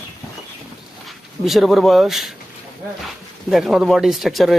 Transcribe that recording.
20-এর উপরে বয়স, দেখার মতো বডি স্ট্রাকচার।